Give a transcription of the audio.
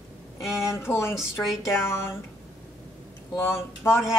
And pulling straight down along about